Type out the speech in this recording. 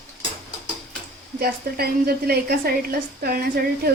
जास्त टाईम जर तिला एका साईडलाच तळण्यासाठी ठेवली.